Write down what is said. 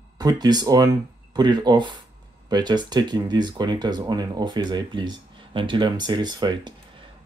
Put this on, put it off by just taking these connectors on and off as I please until I'm satisfied.